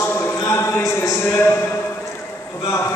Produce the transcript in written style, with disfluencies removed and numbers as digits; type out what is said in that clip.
Some of the kind things they said about.